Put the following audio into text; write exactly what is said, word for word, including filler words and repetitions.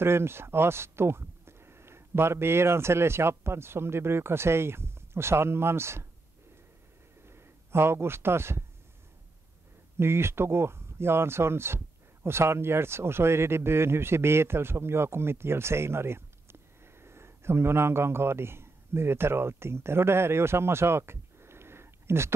Ströms, Asto, Barberans eller Tjappans som de brukar säga, och Sandmans, Augustas, Nystogo, Janssons och Sandgärds, och så är det det bönhus i Betel som ju har kommit till senare. Som ju någon gång har de möter och allting där. Och det här är ju samma sak. En